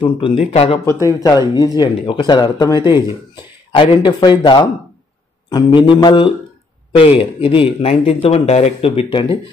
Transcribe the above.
ఉంటుంది, కాకపోతే ఇవి చాలా ఈజీ అండి, ఒకసారి అర్థమైతే easy. Identify the minimal pair, ఇది 19th one direct bit అండి.